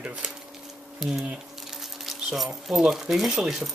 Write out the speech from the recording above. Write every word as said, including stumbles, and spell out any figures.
Of. Mm. So, well, look, they usually supply.